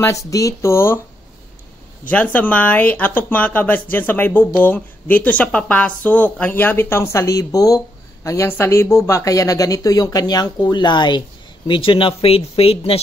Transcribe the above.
Match dito, dyan sa may atop mga kabats, dyan sa may bubong, dito siya papasok. Ang iya bitang salibo, ang iyang salibo ba, kaya na ganito yung kanyang kulay. Medyo na fade-fade na.